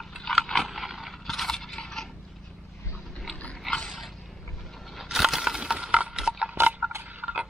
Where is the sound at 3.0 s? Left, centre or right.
Centre; by 7.3 s right.